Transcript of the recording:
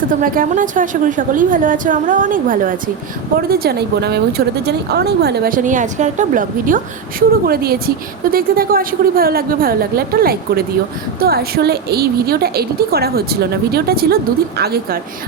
তো তোমরা কেমন আছো? আশা করি সকলেই ভালো আছো। আমরা অনেক ভালো আছি। বড়দের জানাই প্রণাম এবং ছোটদের জানাই অনেক ভালোবাসা নিয়ে আজকে একটা ব্লগ ভিডিও শুরু করে দিয়েছি। তো দেখতে থাকো, আশা করি ভালো লাগবে। ভালো লাগলে একটা লাইক করে দিও। তো আসলে এই ভিডিওটা এডিটই করা হচ্ছিল না, ভিডিওটা ছিল দুদিন আগেকার।